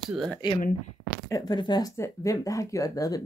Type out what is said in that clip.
Betyder, jamen, for det første, hvem der har gjort hvad, hvem.